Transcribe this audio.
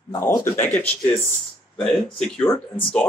Now the baggage is well secured and stored.